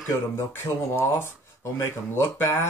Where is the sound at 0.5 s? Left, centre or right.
Left.